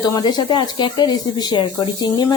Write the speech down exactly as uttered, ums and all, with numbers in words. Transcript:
তোমাদের সাথে আজকে একটা রেসিপি শেয়ার করি, চিংড়ি মাছ।